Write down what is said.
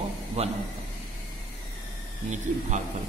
1 होता है, यानी कि भागफल।